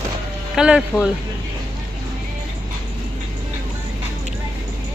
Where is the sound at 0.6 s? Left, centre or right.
Centre.